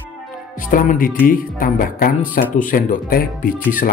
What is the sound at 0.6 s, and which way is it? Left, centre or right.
Speech, left.